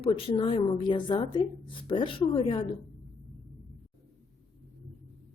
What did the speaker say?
Починаємо в'язати з першого ряду.